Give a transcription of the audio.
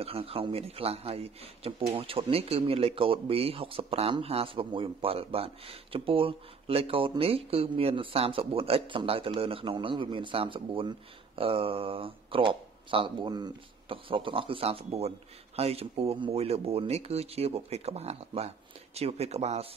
ខាងក្នុងមានអីខ្លះ។ ហើយចំពោះឈុតនេះគឺមានលេខកូដ B65 567 បាទ។ ចំពោះលេខកូដនេះគឺមាន 34X សំដៅទៅលើនៅក្នុងហ្នឹងវាមាន34គ្រាប់ 34ទាំងសរុបទាំងអស់គឺ34។ ហើយចំពោះ1លើ4នេះគឺជាប្រភេទក្បាល បាទ ជាប្រភេទក្បាល។